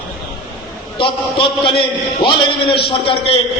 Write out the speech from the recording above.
তৎকালীন ওয়াল ইলেভেনের সরকারকে।